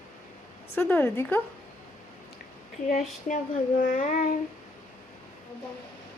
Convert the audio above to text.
શું દોરે દીકો? કૃષ્ણ ભગવાન.